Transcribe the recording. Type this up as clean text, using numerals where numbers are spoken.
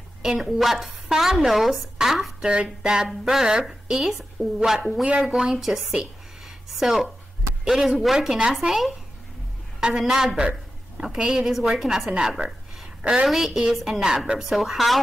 And what follows after that verb is what we are going to see. So it is working as an adverb. Okay, it is working as an adverb. Early is an adverb. So how